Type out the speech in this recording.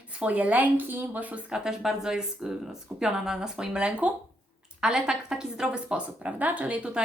swoje lęki, bo szóstka też bardzo jest skupiona na swoim lęku, ale tak w taki zdrowy sposób, prawda? Czyli tutaj.